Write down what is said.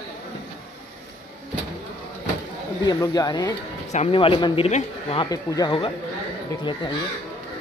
अभी हम लोग जा रहे हैं सामने वाले मंदिर में, वहाँ पे पूजा होगा, देख लेते हैं।